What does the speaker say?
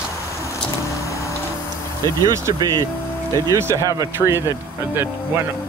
It used to have a tree that went